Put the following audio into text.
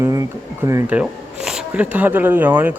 그러니까요. 그렇다 하더라도 영원히.